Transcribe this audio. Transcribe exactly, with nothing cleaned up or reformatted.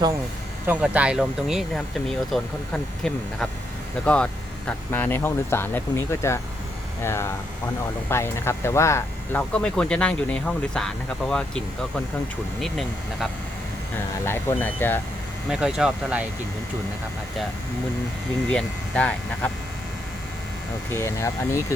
ช่องช่องกระจายลมตรงนี้นะครับจะมีโอโซนค่อนข้างเข้มนะครับ แล้วก็ถัดมาในห้องโดยสารอะไรพวกนี้ก็จะ เอ่ออ่อนๆลงไปนะครับ แต่ว่าเราก็ไม่ควรจะนั่งอยู่ในห้องโดยสารนะครับ เพราะว่ากลิ่นก็ค่อนข้างฉุนนิดนึงนะครับ อ่าหลายคนอาจจะไม่ค่อยชอบเท่าไหร่กลิ่นฉุนๆนะครับ อาจจะมึนวิงเวียนได้นะครับ โอเคนะครับ อันนี้คือ